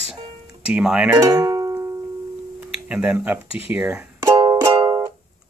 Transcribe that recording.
D minor, and then up to here.